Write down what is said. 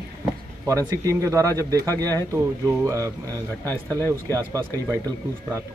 Forensic team के द्वारा जब देखा गया है तो जो घटना स्थल है उसके आसपास कई वाइटल क्लूज प्राप्त।